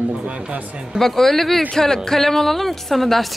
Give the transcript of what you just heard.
Bak öyle bir kalem alalım ki sana ders.